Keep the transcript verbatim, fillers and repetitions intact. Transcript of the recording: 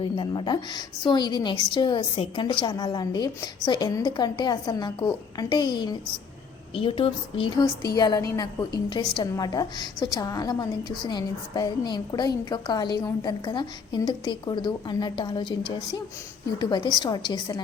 అనమాట. సో ఇది next second channel అండి. సో ఎందుకంటే అసలు నాకు అంటే ఈ యూట్యూబ్ వీడియోస్ తీయాలని నాకు ఇంట్రెస్ట్ అనమాట. సో చాలా మందిని చూసి నేను ఇన్స్పైర్, నేను కూడా ఇంట్లో ఖాళీగా ఉంటాను కదా, ఎందుకు తీయకూడదు అన్నట్టు ఆలోచించేసి యూట్యూబ్ అయితే స్టార్ట్ చేశాను.